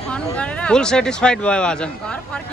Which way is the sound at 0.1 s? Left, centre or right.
Centre.